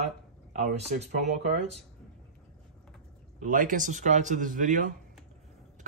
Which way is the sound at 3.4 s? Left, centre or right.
Right.